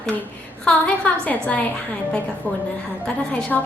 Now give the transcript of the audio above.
เพลงขอให้ความเสียใจหายไปกับฝนนะคะ ก็ถ้าใครชอบ